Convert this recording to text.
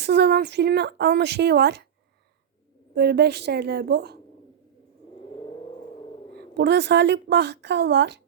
Issız Adam filmi alma şeyi var. Böyle 5 TL bu. Burada Salih Bakkal var.